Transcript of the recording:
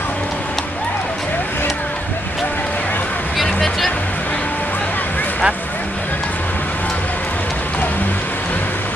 You gonna picture? Huh?